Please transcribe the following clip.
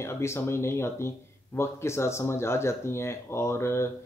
अभी समझ नहीं आती, वक्त के साथ समझ आ जाती हैं। और।